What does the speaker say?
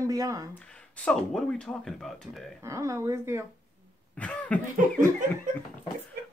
Beyond. So, what are we talking about today? I don't know. Where's Gail?